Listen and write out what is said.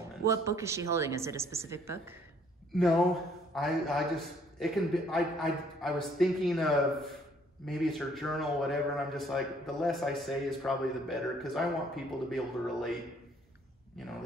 What book is she holding? Is it a specific book? No, I just, it can be, I was thinking of maybe it's her journal, whatever, and I'm just like, the less I say is probably the better, because I want people to be able to relate. You know,